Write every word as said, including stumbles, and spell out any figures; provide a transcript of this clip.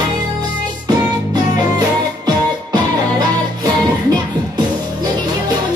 Now, look at you.